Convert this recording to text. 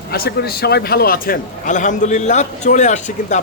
আশা করি সবাই ভালো আছেন। আলহামদুলিল্লাহ, চলে আসছি কিন্তু।